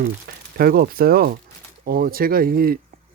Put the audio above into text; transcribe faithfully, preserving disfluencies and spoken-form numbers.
별거 없어요. 어, 제가 이